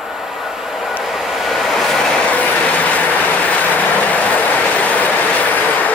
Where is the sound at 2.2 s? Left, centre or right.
Left.